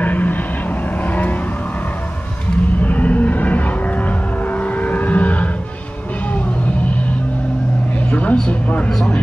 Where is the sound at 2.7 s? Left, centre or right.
Left.